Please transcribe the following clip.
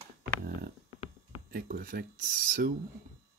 Echo Effect Zoom.